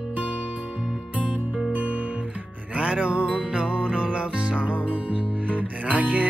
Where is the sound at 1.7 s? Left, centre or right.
Right.